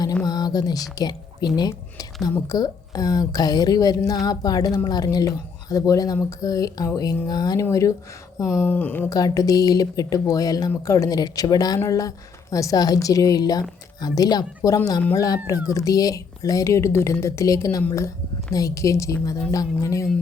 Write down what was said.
വനമാകെ നശിക്കാൻ. പിന്നെ നമുക്ക് കയറി വരുന്ന ആ പാട് നമ്മളറിഞ്ഞല്ലോ. അതുപോലെ നമുക്ക് എങ്ങാനും ഒരു കാട്ടുതീയിൽ പെട്ടുപോയാൽ നമുക്കവിടുന്ന് രക്ഷപ്പെടാനുള്ള സാഹചര്യവും ഇല്ല. അതിലപ്പുറം നമ്മൾ ആ പ്രകൃതിയെ വളരെ ഒരു ദുരന്തത്തിലേക്ക് നമ്മൾ നയിക്കുകയും ചെയ്യും. അതുകൊണ്ട് അങ്ങനെയൊന്നും.